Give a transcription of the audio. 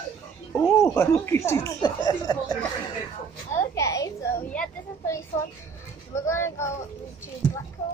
Oh, look at it. Okay, so yeah, this is pretty fun. We're gonna go to Blackpool.